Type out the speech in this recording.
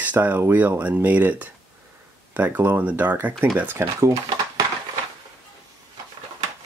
Style wheel and made it that glow in the dark. I think that's kind of cool.